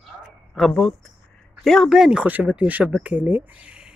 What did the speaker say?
רבות. די הרבה, אני חושבת, הוא ישב בכלא.